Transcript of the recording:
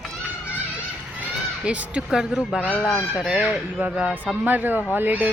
ಎಷ್ಟು ಕರೆದ್ರೂ ಬರಲ್ಲ ಅಂತಾರೆ. ಇವಾಗ ಸಮ್ಮರ್ ಹಾಲಿಡೇಸ್.